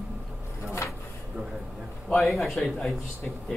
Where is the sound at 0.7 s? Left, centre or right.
Left.